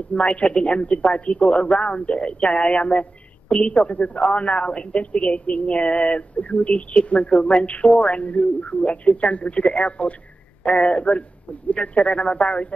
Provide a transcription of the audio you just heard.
Might have been emptied by people around Yahya Jammeh. Police officers are now investigating who these shipments were meant for and who actually sent them to the airport. But with that said, Adama Barrow is